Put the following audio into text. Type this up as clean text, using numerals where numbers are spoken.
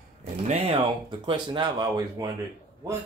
And now, the question I've always wondered, what